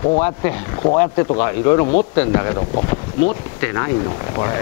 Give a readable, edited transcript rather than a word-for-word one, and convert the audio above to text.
こうやってこうやってとかいろいろ持ってんだけど、こう持ってないの。これ。